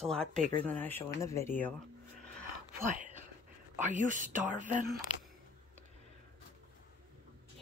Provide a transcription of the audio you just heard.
A lot bigger than I show in the video. What? Are you starving?